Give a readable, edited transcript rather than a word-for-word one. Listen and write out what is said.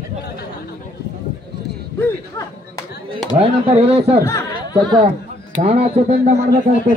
Line number Uday sir, ಸ್ವಲ್ಪ ಚಾಣಾಕ್ಷತೆಯಿಂದ ಮಾಡ್ಬೇಕಾಗುತ್ತೆ.